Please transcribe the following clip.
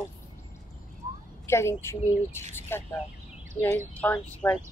Getting community together. You know, in times when